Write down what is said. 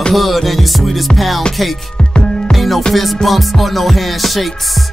Hood and you sweet as pound cake. Ain't no fist bumps or no handshakes.